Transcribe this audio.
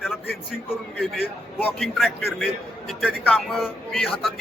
त्याला फेन्सिंग करून घेणे, वॉकिंग ट्रॅक करणे इत्यादी कामं मी हातात.